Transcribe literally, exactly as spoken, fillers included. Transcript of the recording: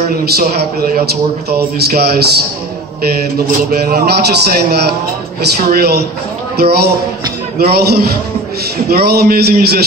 And I'm so happy that I got to work with all of these guys in the little band. And I'm not just saying that, it's for real. They're all, they're all, they're all amazing musicians.